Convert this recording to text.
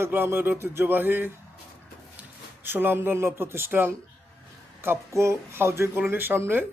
গ্রামের ঐতিহ্যবাহী সুনামধন্য প্রতিষ্ঠান কাফকো হাউজিং কলোনির সামনে।